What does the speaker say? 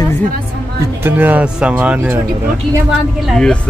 इतना सामान है हमारा। पोटलियां बांध के लाए।